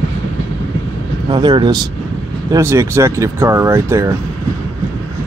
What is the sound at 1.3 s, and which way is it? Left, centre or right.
Speech, centre.